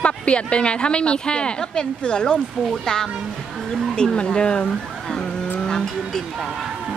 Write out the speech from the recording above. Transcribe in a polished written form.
ปรับเปลี่ยนเป็นไงถ้าไม่มีแค่ ก็เป็นเสื่อร่มปูตามพื้นดิน เหมือนเดิม ตามพื้นดินไป